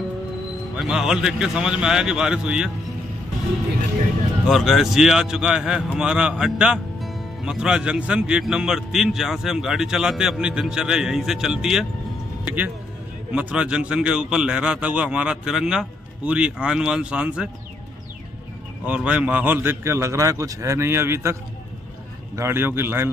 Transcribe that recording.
भाई माहौल देख के समझ में आया कि बारिश हुई है। और गाइस ये आ चुका है हमारा अड्डा मथुरा junction gate number 3, जहां से हम गाड़ी चलाते हैं, अपनी दिनचर्या यहीं से चलती है। देखिए मथुरा जंक्शन के ऊपर लहराता हुआ हमारा तिरंगा पूरी आन बान शान से। और भाई माहौल देख के लग रहा है कुछ है नहीं अभी तक, गाड़ियों की लाइन।